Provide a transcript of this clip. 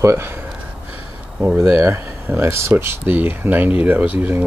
Put over there, and I switched the 90 that I was using.